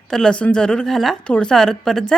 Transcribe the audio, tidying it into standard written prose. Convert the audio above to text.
तर लसूण जरूर घाला. थोडंसं अरत परत.